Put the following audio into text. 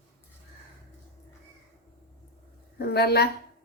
ഉണ്ടല്ലേ?